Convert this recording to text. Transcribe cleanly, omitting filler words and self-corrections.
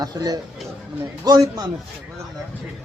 আসলে মানে গরিব মানুষ তো, বুঝলেন না?